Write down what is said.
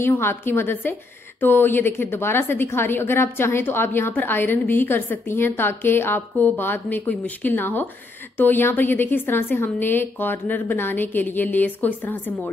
हूँ हाथ की मदद से। तो ये देखिए दोबारा से दिखा रही हूँ। अगर आप चाहें तो आप यहाँ पर आयरन भी कर सकती हैं ताकि आपको बाद में कोई मुश्किल ना हो। तो यहाँ पर ये देखिए इस तरह से हमने कॉर्नर बनाने के लिए लेस को इस तरह से मोड़।